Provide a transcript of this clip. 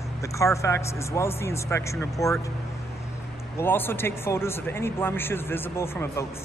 The Carfax, as well as the inspection report. We'll also take photos of any blemishes visible from about